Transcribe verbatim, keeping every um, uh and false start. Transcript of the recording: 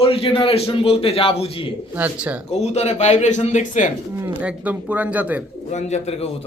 Old generation বলতে যা বুঝি। আচ্ছা। কবুতরে ভাইব্রেশন দেখছেন? হুম, একদম পুরান জাতের। পুরান জাতের কবুতর।